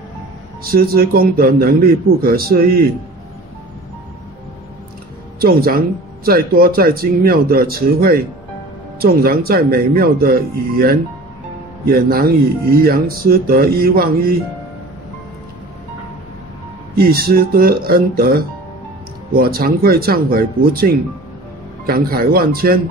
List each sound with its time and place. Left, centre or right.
0.7 s speech: right
5.4 s speech: right
16.9 s speech: right